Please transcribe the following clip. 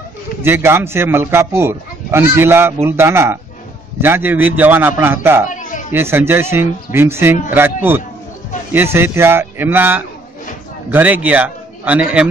જે ગામ છે મલકાપુર અને જિલ્લા બુલદાના, જ્યાં જે વીર જવાન આપણા હતા એ સંજયસિંહ ભીમસિંહ રાજપૂત એ શહીદ થયા. એમના ઘરે ગયા અને એમ.